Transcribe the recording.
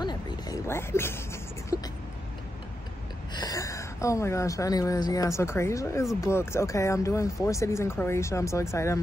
Every day, let me. Oh my gosh. But anyways, yeah, so Croatia is booked. Okay, I'm doing 4 cities in Croatia. I'm so excited. I'm